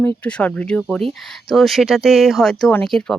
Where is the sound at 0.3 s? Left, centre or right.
Centre.